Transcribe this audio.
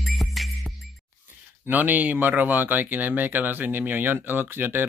No niin, moro vaan kaikille. Meikäläisen nimi on Jan Alex ja.